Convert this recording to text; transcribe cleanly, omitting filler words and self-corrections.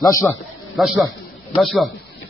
Lâche-la, lâche-la, lâche-la.